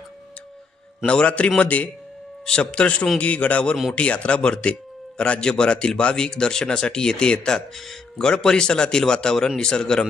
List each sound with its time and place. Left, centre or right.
1.0 s a man's voice: left
2.4 s a man's voice: left